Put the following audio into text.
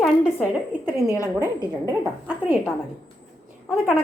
രണ്ട് സൈഡും ഇത്രയും നീളം കൂടെ ഇട്ടിട്ടുണ്ട് കേട്ടോ. അത്രയും ഇട്ടാൽ മതി. അത്.